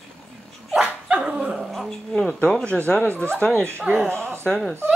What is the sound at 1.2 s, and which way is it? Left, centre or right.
Dog, centre.